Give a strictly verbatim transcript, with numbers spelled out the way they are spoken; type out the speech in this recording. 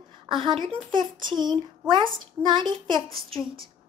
a hundred fifteen West ninety-fifth Street.